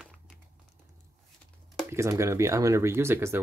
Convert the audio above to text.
Because I'm gonna reuse it because there